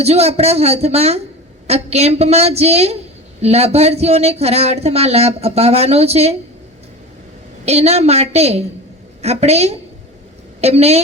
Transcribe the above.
હજુ આપણા હાથમાં આ કેમ્પમાં જે લાભાર્થીઓને ખરા અર્થમાં લાભ અપાવવાનો છે, એના માટે આપણે એમને.